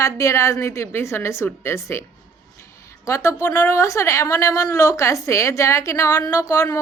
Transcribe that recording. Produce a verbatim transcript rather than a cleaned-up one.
বাদ দিয়ে রাজনীতির পিছনে ছুটতেছে। গত পনেরো বছর এমন এমন লোক আছে যারা কিনা অন্য কর্ম।